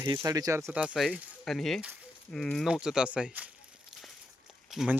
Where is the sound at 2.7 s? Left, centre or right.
Centre.